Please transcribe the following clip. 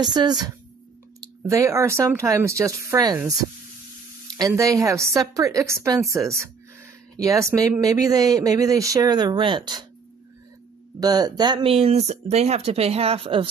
They are sometimes just friends, and they have separate expenses. Yes, maybe they share the rent, but that means they have to pay half of